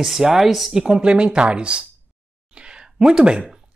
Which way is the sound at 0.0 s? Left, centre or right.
Centre.